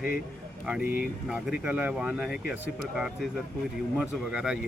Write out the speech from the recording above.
आहे आणि नागरिकाला आवाहन आहे की असे प्रकारचे जर कोई र्युमर्स वगैरे.